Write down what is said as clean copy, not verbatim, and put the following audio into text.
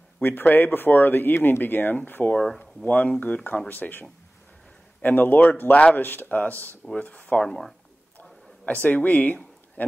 We'd pray before the evening began for one good conversation. And the Lord lavished us with far more. I say we, and